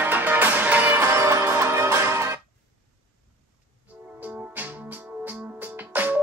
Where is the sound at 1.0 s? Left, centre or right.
Right.